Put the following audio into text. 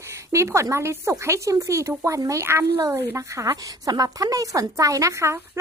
มีผลมาลิสุกให้ชิมฟรีทุกวันไม่อั้นเลยนะคะสำหรับท่านใดสนใจนะคะ